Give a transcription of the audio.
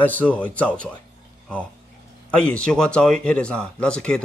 爱锁予伊走出来，吼，啊，伊会小可走彼个啥，拉斯克。